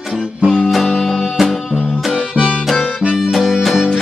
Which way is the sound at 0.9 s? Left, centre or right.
Centre.